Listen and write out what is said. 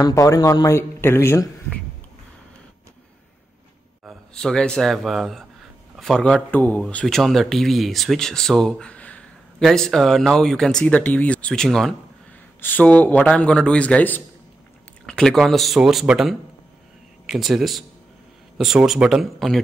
I'm powering on my television. So guys, I have forgot to switch on the TV switch. So guys, now you can see the TV is switching on. So what I'm gonna do is, guys, click on the source button. You can see this, the source button on your